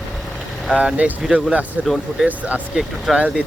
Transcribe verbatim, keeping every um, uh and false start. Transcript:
Next ভিডিওগুলো আসছে drone footage. আজকে একটু ট্রায়াল দিচ্ছি।